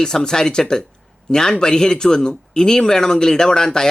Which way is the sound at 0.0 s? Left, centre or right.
Centre.